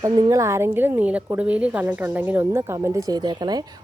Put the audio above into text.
അപ്പം നിങ്ങൾ ആരെങ്കിലും നീലക്കൊടുവേലി കണ്ടിട്ടുണ്ടെങ്കിൽ ഒന്ന് കമൻറ്റ് ചെയ്തേക്കണേ.